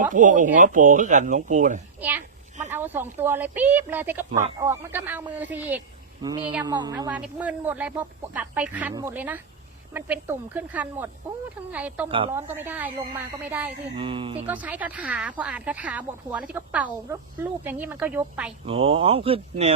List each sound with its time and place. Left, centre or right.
0.0 s speech: right
2.0 s a child's voice: centre
6.2 s speech: centre
13.9 s speech: right
14.4 s speech: centre
18.6 s speech: right